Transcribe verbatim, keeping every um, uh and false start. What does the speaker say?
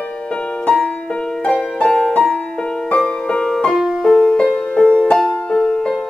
(no speech)